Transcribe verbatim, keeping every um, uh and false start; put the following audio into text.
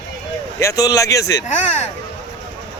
এত লাগিয়েছেন? হ্যাঁ।